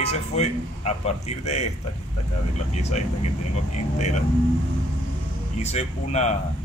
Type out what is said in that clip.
Hice fue a partir de esta que está acá, de la pieza esta que tengo aquí entera, hice una